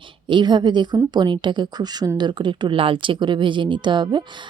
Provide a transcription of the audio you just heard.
এইভাবে দেখুন পনিরটাকে খুব সুন্দর করে একটু লালচে করে ভেজে নিতে হবে।